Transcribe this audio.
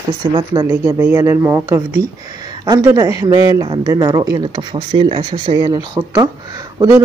في سماتنا الإيجابية للمواقف دي. عندنا إهمال، عندنا رؤية لتفاصيل أساسية للخطة، ودي.